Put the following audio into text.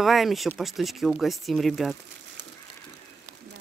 Давай им еще по штучке угостим, ребят.